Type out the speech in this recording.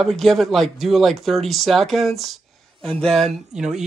I would give it like, do like 30 seconds, and then, you know,